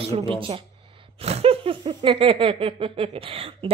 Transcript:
Lubicie.